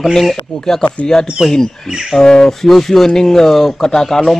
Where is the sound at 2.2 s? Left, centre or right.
Left.